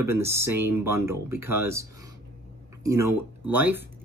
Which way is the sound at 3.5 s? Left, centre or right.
Centre.